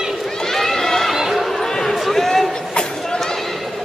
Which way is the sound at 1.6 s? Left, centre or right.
Centre.